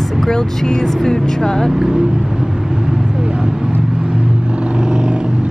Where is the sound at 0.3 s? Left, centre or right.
Left.